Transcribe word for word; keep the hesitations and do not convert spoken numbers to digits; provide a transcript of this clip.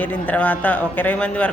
చేరిన తర్వాత ఒక ఇరవై మంది వరకు.